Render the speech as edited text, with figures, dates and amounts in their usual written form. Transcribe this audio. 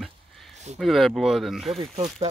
Look at that blood and Shelby, close that.